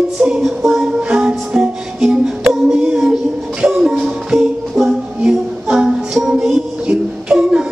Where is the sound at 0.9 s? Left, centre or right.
Centre.